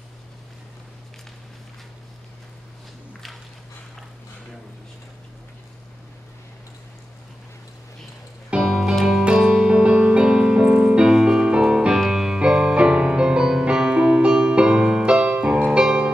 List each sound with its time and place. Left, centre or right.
8.6 s music: centre